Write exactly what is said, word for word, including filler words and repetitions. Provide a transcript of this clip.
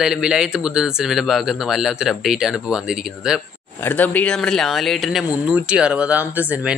എന്തായാലും വിലായത്ത് ബുദ്ധ എന്ന സിനിമയുടെ ഭാഗത്ത് നിന്ന് വല്ലാത്തൊരു അപ്ഡേറ്റ് ആണ് ഇപ്പോൾ വന്നിരിക്കുന്നത്. അടുത്ത അപ്ഡേറ്റ് നമ്മുടെ ലാലേട്ടന്റെ മുന്നൂറ്റി അറുപതാമത്തെ സിനിമ.